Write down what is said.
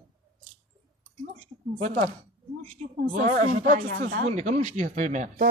Nu știu cum să... Nu știu cum să sun. Ajutați să spune, că nu știe femeia.